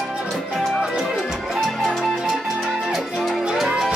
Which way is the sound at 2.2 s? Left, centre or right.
Centre.